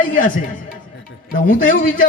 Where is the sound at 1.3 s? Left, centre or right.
Left.